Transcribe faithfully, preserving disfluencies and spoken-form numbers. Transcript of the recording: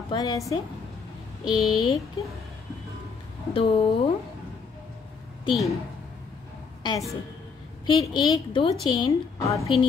पर ऐसे एक दो तीन ऐसे, फिर एक दो चेन और फिर।